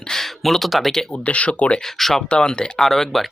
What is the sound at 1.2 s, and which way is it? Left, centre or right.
Speech, left.